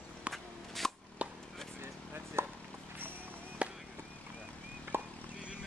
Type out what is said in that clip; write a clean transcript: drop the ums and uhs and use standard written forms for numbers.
That's it. That's it. Really good. Yeah.